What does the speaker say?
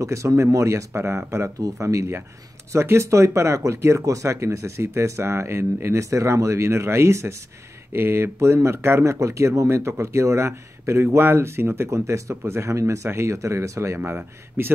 Lo que son memorias para tu familia. So, aquí estoy para cualquier cosa que necesites en este ramo de bienes raíces. Pueden marcarme a cualquier momento, a cualquier hora, pero igual si no te contesto, pues déjame un mensaje y yo te regreso la llamada. Mi